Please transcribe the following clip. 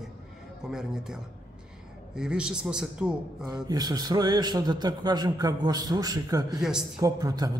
Pomeranje tela. I više smo se tu... Jesu struje išla, da tako kažem, ka Gostuši, ka kopnu tamo?